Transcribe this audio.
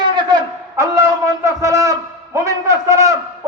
গেছেন, আল্লাহুম্মা আনতাস সালাম ওয়া মিনকাস সালাম।